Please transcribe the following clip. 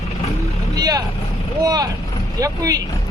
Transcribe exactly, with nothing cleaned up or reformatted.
અગિયાર, સોળ, એકવીસ.